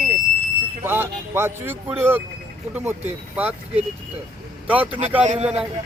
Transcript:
पाचवी कुटुंब होते, पाच गेले तिथं, तेव्हा तुम्ही का अडवलं नाही?